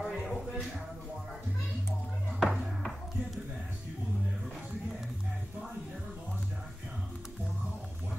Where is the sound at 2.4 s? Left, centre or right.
Centre.